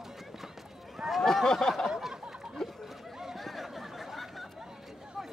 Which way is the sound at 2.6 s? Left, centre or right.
Centre.